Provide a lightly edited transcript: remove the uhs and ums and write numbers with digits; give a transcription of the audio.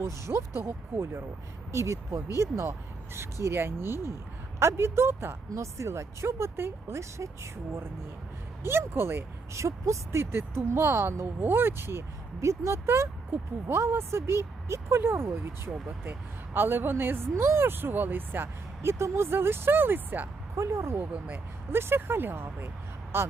Жовтого кольору і, відповідно, шкіряні. А бідота носила чоботи лише чорні. Інколи, щоб пустити туману в очі, біднота купувала собі і кольорові чоботи, але вони зношувалися і тому залишалися кольоровими лише халяви. А